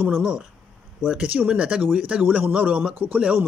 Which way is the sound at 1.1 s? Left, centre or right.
Right.